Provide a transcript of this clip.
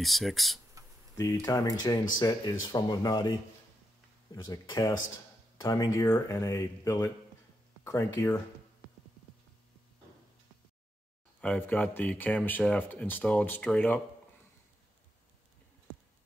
6. The timing chain set is from Lunati. There's a cast timing gear and a billet crank gear. I've got the camshaft installed straight up.